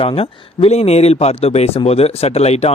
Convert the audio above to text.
விலை நேரில் பார்த்து பேசும்போது சற்று லைட்டாக.